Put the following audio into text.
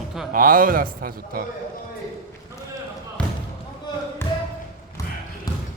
좋다. 아우, 나스타 좋다.